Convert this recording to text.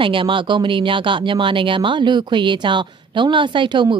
နိုင်ငံမှ ကုမ္ပဏီများက မြန်မာနိုင်ငံမှာ လူ့အခွင့်အရေးကြောင့် လုံ့လစိုက်ထုတ်မှု